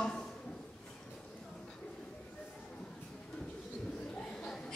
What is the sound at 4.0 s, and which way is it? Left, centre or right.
Bird, centre.